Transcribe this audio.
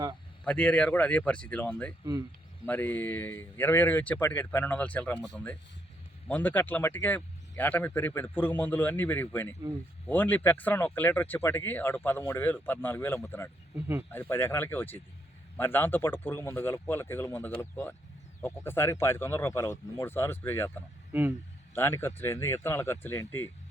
10-26 కూడా అదే పరిస్థితిలో ఉంది. మరి 20-20 వచ్చేపాటికి అది 1200 చిల్లర అమ్ముతుంది. మందు కట్టల మట్టికే ఏట మీద పెరిగిపోయింది. పురుగు మందులు అన్నీ పెరిగిపోయినాయి. ఓన్లీ పెక్సరాన్ 1 లీటర్ వచ్చేపాటికి ఆడు 13,000 14,000 అమ్ముతున్నాడు. అది 10 ఎకరాలకే వచ్చింది. మరి దాంతోపాటు పురుగు మందు కలుపుకోవాలి, తెగులు మందు కలుపుకోవాలి. ఒక్కొక్కసారి 2500 రూపాయలు అవుతుంది. 3 సార్లు స్ప్రే చేస్తున్నాం. దాని ఖర్చులు ఏంది, విత్తనాల ఖర్చులు ఏంటి?